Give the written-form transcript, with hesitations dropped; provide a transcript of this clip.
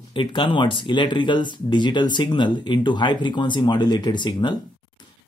It converts electrical digital signal into high frequency modulated signal.